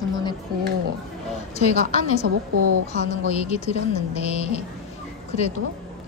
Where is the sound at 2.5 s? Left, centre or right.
Right.